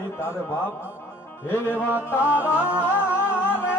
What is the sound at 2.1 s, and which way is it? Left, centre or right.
Speech, left.